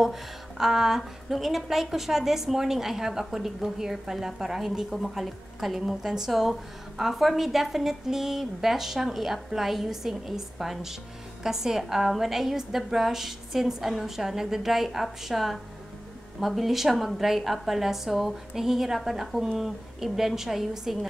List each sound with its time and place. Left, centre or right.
0.0 s a woman's voice: centre